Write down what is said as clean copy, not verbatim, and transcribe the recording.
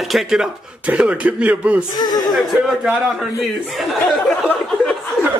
I can't get up. Taylor, give me a boost. And Taylor got on her knees. Like this.